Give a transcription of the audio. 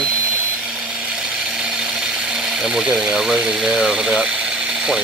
And we're getting a reading there of about 20.